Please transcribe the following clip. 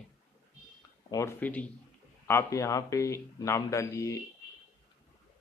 और फिर आप यहाँ पे नाम डालिए।